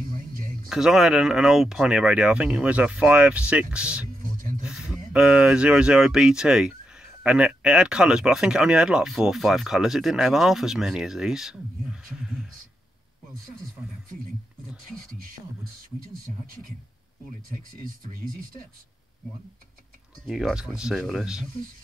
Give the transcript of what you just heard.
Because I had an old Pioneer radio, I think it was a 5600BT, and it had colours, but I think it only had like 4 or 5 colours. It didn't have half as many as these. Oh yeah, Chinese. Well, satisfy that feeling with a tasty Sharwood's sweet and sour chicken. All it takes is 3 easy steps. 1. You guys can see all this.